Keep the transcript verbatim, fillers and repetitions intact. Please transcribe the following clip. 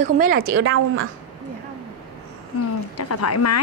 Không biết là chịu đau không ạ? Dạ không. Ừ, rất là thoải mái.